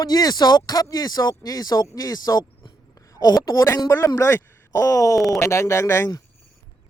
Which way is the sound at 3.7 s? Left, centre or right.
Left.